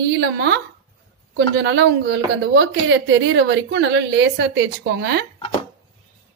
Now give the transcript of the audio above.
நீளமாக கொஞ்சம் நல்லா உங்களுக்கு அந்த ஒர்க் ஏரியா தெரிகிற வரைக்கும் நல்லா லேசாக தேய்ச்சிக்கோங்க.